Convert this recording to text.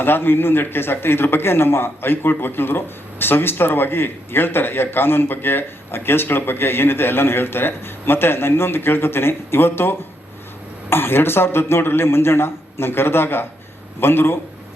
ಅದಾದ್ಮೇಲೆ ಇನ್ನೊಂದೆರಡು ಕೇಸ್ ಆಗ್ತದೆ. ಇದ್ರ ಬಗ್ಗೆ ನಮ್ಮ ಹೈಕೋರ್ಟ್ ವಕೀಲರು ಸವಿಸ್ತಾರವಾಗಿ ಹೇಳ್ತಾರೆ. ಕಾನೂನು ಬಗ್ಗೆ, ಆ ಕೇಸ್ಗಳ ಬಗ್ಗೆ ಏನಿದೆ ಎಲ್ಲನೂ ಹೇಳ್ತಾರೆ. ಮತ್ತು ನಾನು ಇನ್ನೊಂದು ಕೇಳ್ಕೊತೀನಿ. ಇವತ್ತು 2017ರಲ್ಲಿ ಮಂಜಣ್ಣ ನಾನು ಕರೆದಾಗ ಬಂದರು.